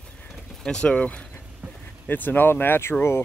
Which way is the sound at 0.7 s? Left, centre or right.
Centre.